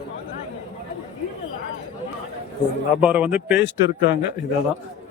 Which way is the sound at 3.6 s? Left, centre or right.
Left.